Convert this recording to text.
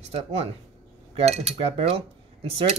Step 1, grab barrel, insert.